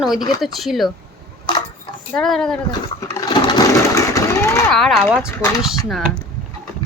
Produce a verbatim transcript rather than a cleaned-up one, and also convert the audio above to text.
ওইদিকে তো ছিল। দাঁড়া দাঁড়া দাঁড়া দাঁড়া, আর আওয়াজ করিস না।